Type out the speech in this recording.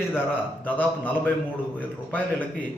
ద్వారా దాదాపు 43,000 రూపాయలు వీళ్ళకి.